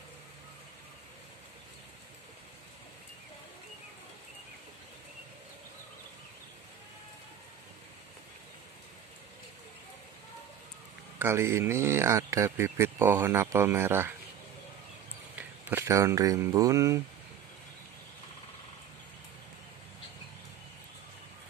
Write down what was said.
Kali ini ada bibit pohon apel merah berdaun rimbun.